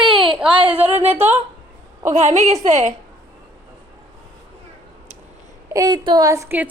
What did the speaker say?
ওই জোরে নে তো, ও ঘামে গেছে। এই তো আজকে।